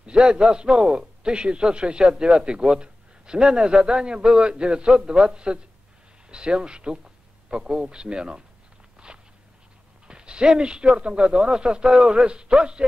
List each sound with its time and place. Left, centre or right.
0.0 s a man's voice: right
9.0 s walk: right
10.0 s a man's voice: right